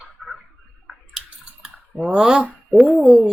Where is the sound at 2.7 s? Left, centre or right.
Centre.